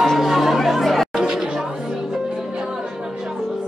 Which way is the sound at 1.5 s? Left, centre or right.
Centre.